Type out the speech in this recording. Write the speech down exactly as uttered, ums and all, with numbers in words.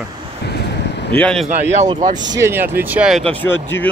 Я не знаю, я вот вообще не отличаю это все от девяностых.